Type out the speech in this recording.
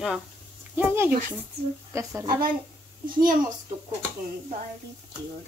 ያ እያየሁሽ ነው። ቀስ አድርገሽ። Aber hier musst du gucken bei Video.